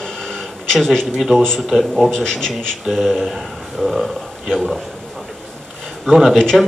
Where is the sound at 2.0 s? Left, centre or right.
Centre.